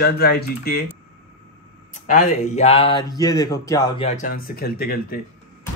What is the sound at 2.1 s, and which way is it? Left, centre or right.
Speech, left.